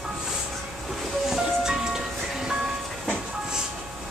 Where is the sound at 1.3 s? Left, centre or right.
Centre.